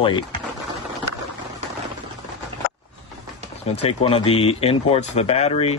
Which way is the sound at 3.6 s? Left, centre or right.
Centre.